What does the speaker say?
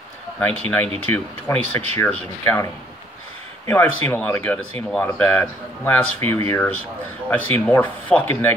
1992, 26 years in county. You know, I've seen a lot of good, I've seen a lot of bad. Last few years, I've seen more fucking negative.